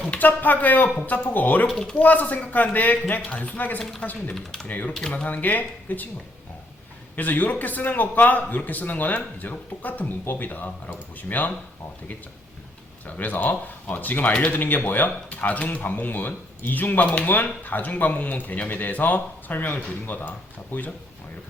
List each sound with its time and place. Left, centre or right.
0.1 s speech: left
1.6 s speech: centre
2.0 s speech: left
7.2 s speech: left
13.1 s speech: left
14.3 s speech: left
14.8 s speech: left
17.0 s speech: left
17.2 s speech: left